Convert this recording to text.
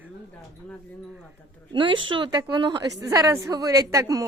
Ну да, вона длиннувата трошки. Ну і що, так воно зараз говорять так.